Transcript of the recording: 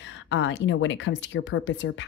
You know, when it comes to your purpose or